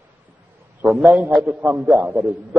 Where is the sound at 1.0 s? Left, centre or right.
Centre.